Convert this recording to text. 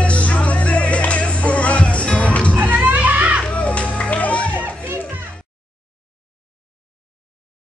You were there for us, Lord.